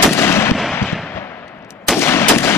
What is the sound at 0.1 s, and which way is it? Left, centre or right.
Artillery fire, left.